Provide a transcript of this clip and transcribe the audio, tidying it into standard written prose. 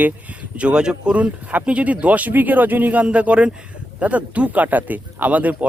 যোগাযোগ করুন। আপনি যদি 10 বিঘে রজনীগন্ধা করেন দাদা, 2 কাটাতে আমাদের।